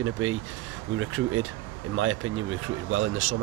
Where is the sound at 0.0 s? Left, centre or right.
Right.